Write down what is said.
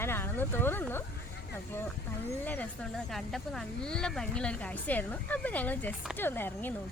ആണെന്ന് തോന്നുന്നു. അപ്പോൾ നല്ല രസമുണ്ട്, കണ്ടപ്പോൾ നല്ല ഭംഗിയുള്ളൊരു കാഴ്ചയായിരുന്നു. അപ്പോൾ ഞങ്ങൾ ജസ്റ്റ് ഒന്ന് ഇറങ്ങി നോക്കി.